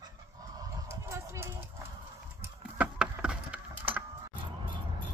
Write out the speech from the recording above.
Here you go, sweetie.